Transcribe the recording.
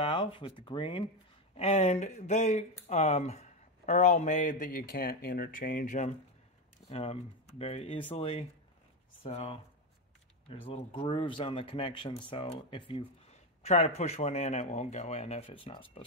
Valve with the green, and they are all made that you can't interchange them very easily. So there's little grooves on the connection, so if you try to push one in, it won't go in if it's not supposed.